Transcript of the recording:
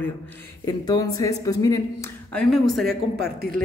Entonces, pues miren, a mí me gustaría compartirles.